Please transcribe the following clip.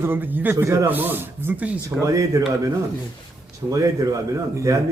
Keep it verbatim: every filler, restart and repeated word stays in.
들었는데 이백 저 사람은 무슨 뜻이 있을까요? 청와대에 들어가면은 예. 청와대에 들어가면은 예. 대한민국.